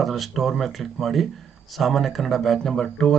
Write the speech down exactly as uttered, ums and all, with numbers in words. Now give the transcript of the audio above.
ಅದರಲ್ಲಿ ಸ್ಟೋರ್ ಮೇಲೆ ಕ್ಲಿಕ್ ಮಾಡಿ. ಸಾಮಾನ್ಯ ಕನ್ನಡ batch number two.